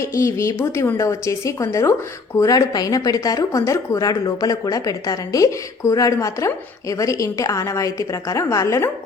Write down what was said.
ఈ విభూతి ఉండ వచ్చేసి కొందరు కూరాడు పైన పెడతారు, కొందరు కూరాడు లోపల కూడా పెడతారండి. కూరాడు మాత్రం ఎవరి ఇంటి ఆనవాయితీ ప్రకారం వాళ్ళను.